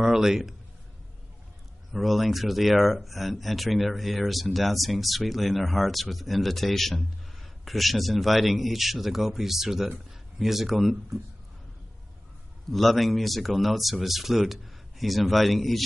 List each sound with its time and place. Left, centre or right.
0.0 s a man's voice: centre
1.9 s speech: centre
12.7 s speech: centre